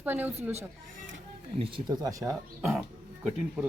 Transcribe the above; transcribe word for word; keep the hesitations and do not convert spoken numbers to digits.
पणे उचलू शकतो. निश्चितच अशा कठीण.